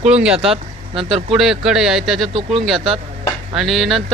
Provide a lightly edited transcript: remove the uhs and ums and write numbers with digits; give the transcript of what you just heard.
उकळून घेतात. नंतर पुढे एक कढई आहे, त्याच्यात उकळून घेतात आणि नंतर.